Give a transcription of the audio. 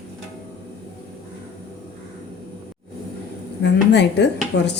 നന്നായിട്ട് കുറച്ച്.